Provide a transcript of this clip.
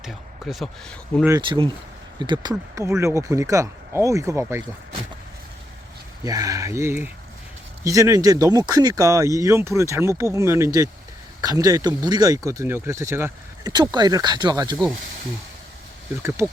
같아요. 그래서 오늘 지금 이렇게 풀 뽑으려고 보니까 이거 봐봐, 이거. 야, 이제는 이제 너무 크니까 이런 풀은 잘못 뽑으면 이제 감자에 또 무리가 있거든요. 그래서 제가 쪽가위를 가져와 가지고 이렇게.